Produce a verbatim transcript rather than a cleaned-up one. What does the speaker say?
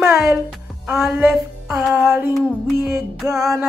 Mile and left all in way gone.